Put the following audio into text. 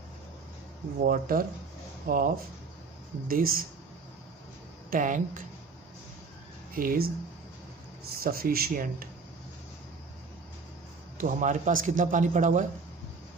Water of this tank is sufficient. तो हमारे पास कितना पानी पड़ा हुआ है?